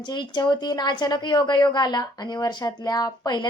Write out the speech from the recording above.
इच्छा होती ना, अचानक योगायोग आला आणि वर्षातल्या पहिल्या.